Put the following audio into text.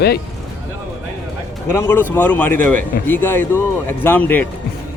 ಕ್ರಮಗಳು ಸುಮಾರು ಮಾಡಿದ್ದೇವೆ. ಈಗ ಇದು ಎಕ್ಸಾಮ್ ಡೇಟ್.